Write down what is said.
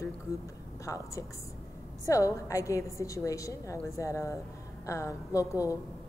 Through group politics. So I gave the situation. I was at a local